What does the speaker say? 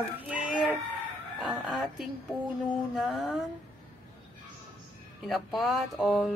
Here, ang ating puno ng in a pot all.